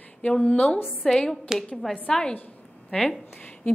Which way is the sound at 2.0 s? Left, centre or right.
Left.